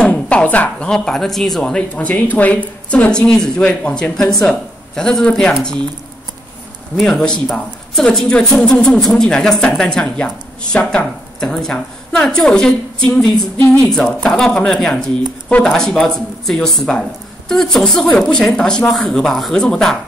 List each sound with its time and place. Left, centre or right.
0.0 s speech: centre
7.0 s speech: centre